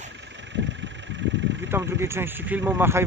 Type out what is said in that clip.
Witam w drugiej części filmu. Machaj.